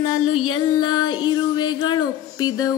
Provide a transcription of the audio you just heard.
ಎಲ್ಲ ಇರುವೆಗಳೊಪ್ಪಿದವು.